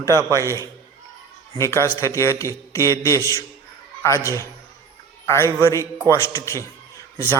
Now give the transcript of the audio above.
મોટા પાયે નિકાસ થતી હતી તે દેશ આજે આઇવરી કોસ્ટથી.